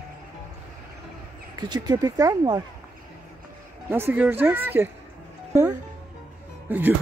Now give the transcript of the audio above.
Küçük köpekler mi var? Nasıl göreceğiz ki? Ha?